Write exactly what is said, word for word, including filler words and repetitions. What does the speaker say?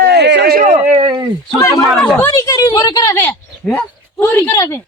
શું શું? શું તમારે? ચોરી કરી, ચોરી કરે છે. હે? ચોરી કરે છે.